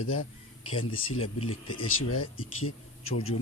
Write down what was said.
De kendisiyle birlikte eşi ve iki çocuğunu.